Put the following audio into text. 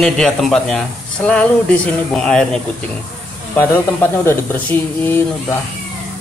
Ini dia tempatnya. Selalu di sini buang airnya kucing. Padahal tempatnya udah dibersihin, udah.